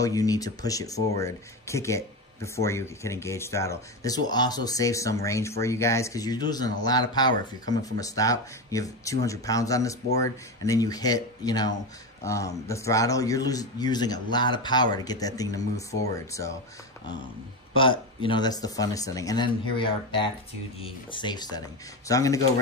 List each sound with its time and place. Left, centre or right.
0.0 s speech: centre
17.7 s speech: centre